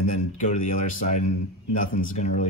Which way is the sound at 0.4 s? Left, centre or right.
Left.